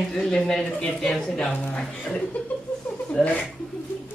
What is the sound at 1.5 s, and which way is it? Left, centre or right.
Speech, left.